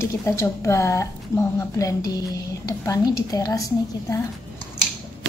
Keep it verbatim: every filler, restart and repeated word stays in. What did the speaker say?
Jadi kita coba mau ngeblend di depan nih, di teras nih kita.